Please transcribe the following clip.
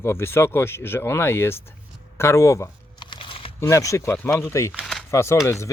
O wysokość, że ona jest karłowa. I na przykład mam tutaj fasolę.